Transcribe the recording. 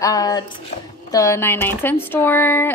At the 99-cent store.